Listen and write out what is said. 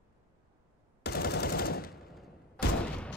(no speech)